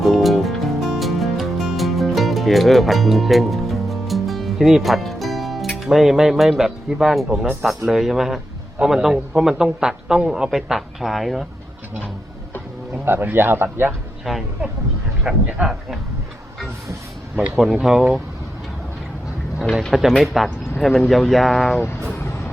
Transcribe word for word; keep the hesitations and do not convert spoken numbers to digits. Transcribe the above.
ดู เสียเออผัดวุ้นเส้น ที่นี่ผัด ไม่ไม่ไม่แบบที่บ้านผมนะตัดเลยใช่ไหมฮะเพราะมันต้องเพราะมันต้องตัดต้องเอาไปตักขายเนาะ ตัดมันยาวตัดยาก ใช่ ตัดยาก บางคนเขา อะไรเขาจะไม่ตัดให้มันยาวๆ